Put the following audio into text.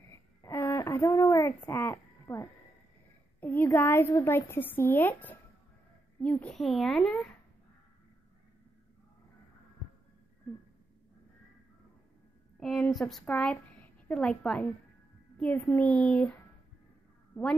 I don't know where it's at, but if you guys would like to see it, you can. And subscribe, hit the like button. Give me one.